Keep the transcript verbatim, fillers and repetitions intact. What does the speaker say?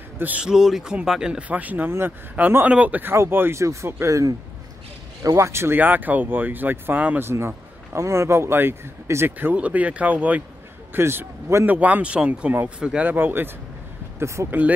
They've slowly come back into fashion, haven't they? And I'm not on about the cowboys who fucking, who actually are cowboys, like farmers and that. I'm on about, like, is it cool to be a cowboy? Because when the Wham song come out, forget about it. The fucking